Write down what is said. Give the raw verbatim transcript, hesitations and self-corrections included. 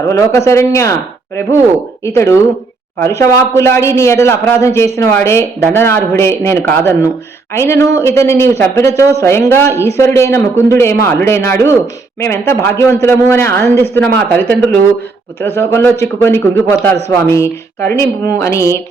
సర్వలోక శరణ్య ప్రభు, ఇతడు పరుషవాక్కులాడి నీ ఎడల అపరాధం చేసిన వాడే, దండనార్హుడే, నేను కాదన్ను. అయినను ఇతన్ని నీవు చంపినచో స్వయంగా ఈశ్వరుడైన ముకుందుడేమో అల్లుడైనాడు. మేమెంత భాగ్యవంతులము అని ఆనందిస్తున్న మా తల్లిదండ్రులు పుత్రశోకంలో చిక్కుకొని కుంగిపోతారు స్వామి, కరుణింపుము అని.